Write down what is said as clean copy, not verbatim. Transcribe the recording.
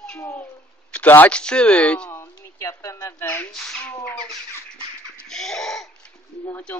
Ptáčci, viď? No, my ťapeme venku. No to.